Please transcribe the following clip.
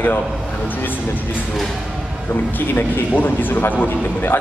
아니면 주짓수면 주짓수, 그러면 킥이면 킥, 모든 기술을 가지고 있기 때문에.